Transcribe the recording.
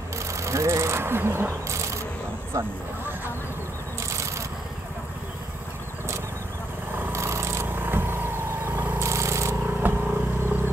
嘿，赞。